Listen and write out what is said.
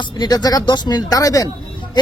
মিনিটের জায়গা 10 মিনিট দাঁড়াইবেন।